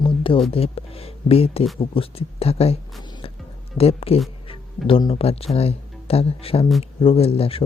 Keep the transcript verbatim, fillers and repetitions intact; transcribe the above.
মধ্যেও দেব বিয়েতে উপস্থিত থাকায় দেবকে ধন্যবাদ জানায় তার স্বামী রুবেল দাসও।